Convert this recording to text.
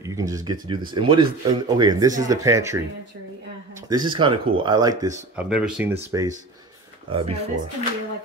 You can just get to do this. And what is, okay, and this is the pantry. Pantry, uh-huh. This is kind of cool. I like this. I've never seen this space before. This can be like